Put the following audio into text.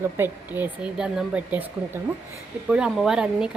పెట్టేసి దండం పెట్టేసుకుంటాము. ఇప్పుడు అమ్మవారు అన్ని.